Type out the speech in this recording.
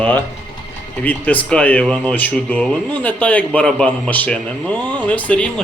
Відтискає воно чудово. Ну, не так, як барабан в машини, ну, але все рівно.